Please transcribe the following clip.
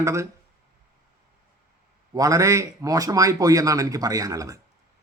വളരെ മോശമായി പോയി എന്നാണ് എനിക്ക് പറയാനുള്ളത്.